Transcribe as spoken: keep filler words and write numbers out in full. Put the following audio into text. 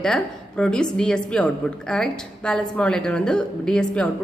Produce D S P output, correct? Balance modulator வந்து D S P output.